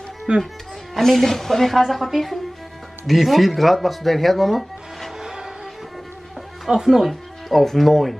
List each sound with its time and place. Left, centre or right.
0.3 s speech: right
0.9 s speech: centre
5.2 s music: centre
6.7 s speech: centre
7.1 s music: centre
7.6 s speech: centre